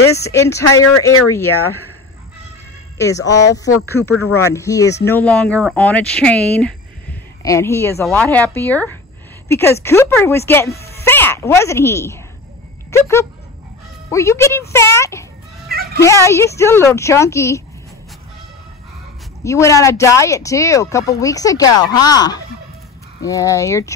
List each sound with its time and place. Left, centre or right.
0.0 s speech: centre
3.0 s speech: centre
15.7 s cat: right
16.3 s speech: centre
19.4 s speech: centre